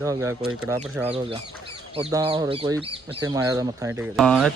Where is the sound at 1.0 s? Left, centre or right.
Centre.